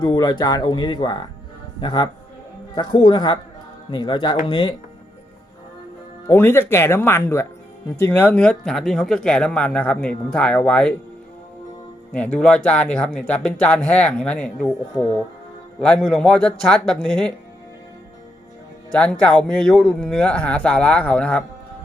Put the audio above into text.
ดูรอยจานองค์นี้ดีกว่า นะครับ สักครู่นะครับ นี่รอยจานองค์นี้ องค์นี้จะแก่น้ำมันด้วย จริงๆแล้วเนื้อหาดินเขาจะแก่น้ำมันนะครับ นี่ผมถ่ายเอาไว้ เนี่ยดูรอยจานนี่ครับนี่จะเป็นจานแห้งเห็นไหมนี่ดูโอ้โห ลายมือหลวงพ่อชัดๆแบบนี้ จานเก่ามีอายุดูเนื้อหาสาระเขานะครับ